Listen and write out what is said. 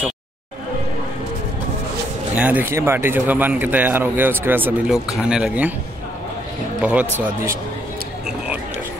यहाँ देखिए बाटी चोखा बन के तैयार हो गया। उसके बाद सभी लोग खाने लगे। बहुत स्वादिष्ट, बहुत।